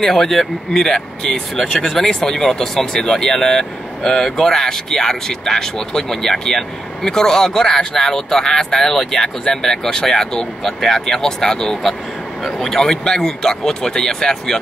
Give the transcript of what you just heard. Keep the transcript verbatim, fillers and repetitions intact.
Hogy mire készülök, csak közben néztem, hogy van ott a szomszédban, ilyen ö, garázs kiárusítás volt, hogy mondják, ilyen, mikor a garázsnál, ott a háznál eladják az emberek a saját dolgukat, tehát ilyen használt dolgokat, hogy amit meguntak, ott volt egy ilyen felfújató.